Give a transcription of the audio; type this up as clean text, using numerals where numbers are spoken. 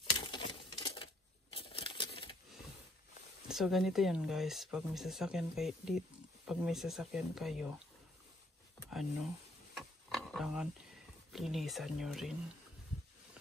So, ganito yan guys. Pag may sasakyan kayo, ano, kailangan linisan nyo rin.